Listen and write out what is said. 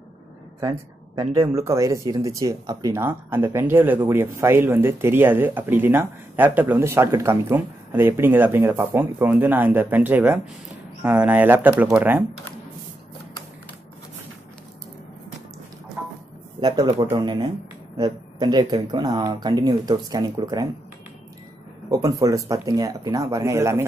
Friends, pen drive முழுக்க virus இருந்துச்சு அப்படின்னா அந்த பென்ட்ரைவில் இருக்கக்கூடிய ஃபைல் வந்து தெரியாது. அப்படி இல்லைன்னா லேப்டாப்பில் வந்து ஷார்ட்கட் காமிக்கும். அதை எப்படிங்கிறது அப்படிங்கிறத பார்ப்போம். இப்போ வந்து நான் இந்த பென்ட்ரைவை நான் என் லேப்டாப்பில் போடுறேன். லேப்டாப்பில் போட்ட உடனே அந்த பென்ட்ரைவ் காமிக்கும். நான் continue without scanning கொடுக்குறேன். ஓப்பன் ஃபோல்டர்ஸ் பார்த்தீங்க அப்படின்னா பாருங்கள், எல்லாமே.